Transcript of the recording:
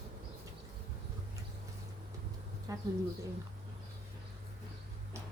ชัดมันมือตัวเอง